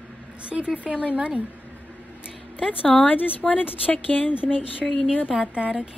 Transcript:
Save your family money. That's all. I just wanted to check in to make sure you knew about that, okay?